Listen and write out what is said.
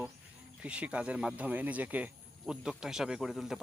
কৃষিকাজের মাধ্যমে নিজেকে উদ্যোক্তা হিসাবে গড়ে তুলতে।